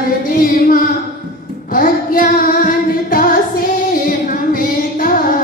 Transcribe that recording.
दे माँ, अज्ञानता से हमें।